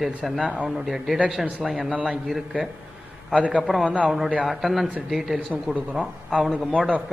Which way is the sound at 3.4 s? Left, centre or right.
Right.